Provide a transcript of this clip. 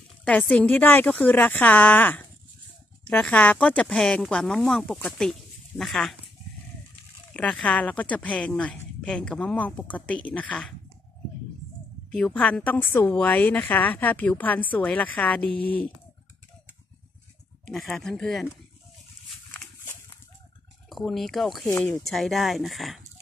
แต่สิ่งที่ได้ก็คือราคา ราคาก็จะแพงกว่ามะม่วงปกตินะคะ ราคาเราก็จะแพงหน่อย แพงกว่ามะม่วงปกตินะคะ ผิวพรรณต้องสวยนะคะ ถ้าผิวพรรณสวยราคาดี นะคะเพื่อนๆ คู่นี้ก็โอเคอยู่ใช้ได้นะคะ